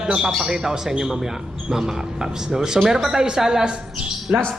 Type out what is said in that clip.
Na papakita ko sa inyo mamaya, mga paps. No? So meron pa tayo sa last.